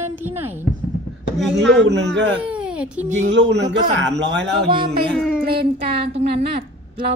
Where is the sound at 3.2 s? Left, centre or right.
Right.